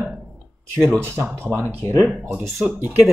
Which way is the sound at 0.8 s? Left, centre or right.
Right.